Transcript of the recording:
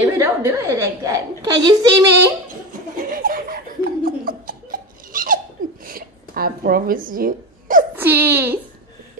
Baby, don't do it like that. Can you see me? I promise you. Jeez.